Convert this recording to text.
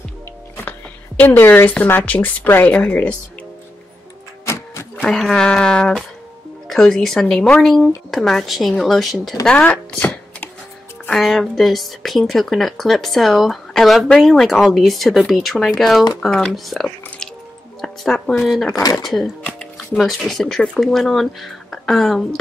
In there is the matching spray. Oh, here it is. I have Cozy Sunday Morning, the matching lotion to that. I have this pink coconut Calypso. I love bringing like all these to the beach when I go. So that's that one. I brought it to the most recent trip we went on.